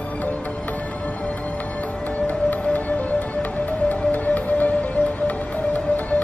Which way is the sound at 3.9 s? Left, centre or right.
Left.